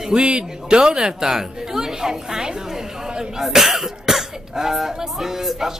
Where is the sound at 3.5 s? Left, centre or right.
Centre.